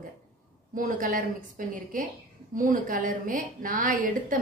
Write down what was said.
3 colour mix பண்ணியிருக்கேன். 3 கலருமே நான் எடுத்த